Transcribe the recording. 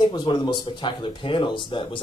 Was one of the most spectacular panels that was